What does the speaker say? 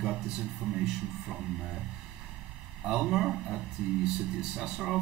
Got this information from Elmer at the city assessor.